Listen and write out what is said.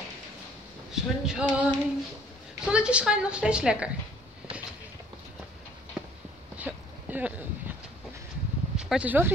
Sunshine. Zonnetje schijnt nog steeds lekker. Zo, zo. Maar het is wel.